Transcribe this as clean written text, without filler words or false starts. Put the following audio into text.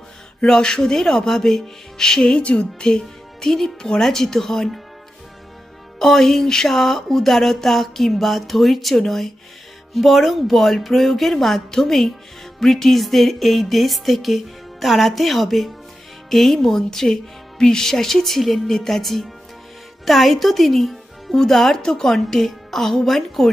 রসদের অভাবে সেই যুদ্ধে তিনি পরাজিত হন। অহিংসা, উদারতা কিংবা ধৈর্য নয়, বরং বল প্রয়োগের মাধ্যমেই ব্রিটিশদের এই দেশ থেকে তাড়াতে হবে, এই মন্ত্রে বিশ্বাসী ছিলেন নেতাজি। তাই তো তিনি উদারত কণ্ঠে আহ্বান।